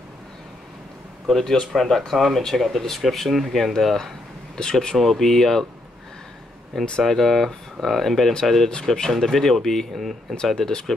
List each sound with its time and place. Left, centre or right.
1.2 s speech: centre
6.7 s speech: centre
8.6 s speech: centre